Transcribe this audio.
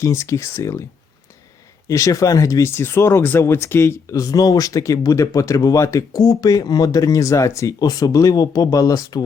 Кінських сили. І Шифенг 240 заводський знову ж таки буде потребувати купи модернізацій, особливо по баластуванню.